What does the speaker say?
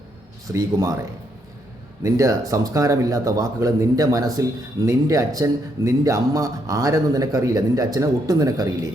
ശ്രീകുമാറെ, നിന്റെ സംസ്കാരമില്ലാത്ത വാക്കുകൾ നിന്റെ മനസ്സിൽ നിന്റെ അച്ഛൻ നിന്റെ അമ്മ ആരെന്ന് നിനക്കറിയില്ല. നിന്റെ അച്ഛനെ ഒട്ടും നിനക്കറിയില്ലേ?